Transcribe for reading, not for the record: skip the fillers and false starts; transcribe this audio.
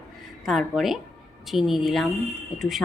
তারপরে চিনি দিলাম একটু।